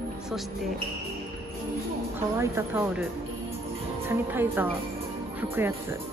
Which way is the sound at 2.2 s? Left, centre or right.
Centre.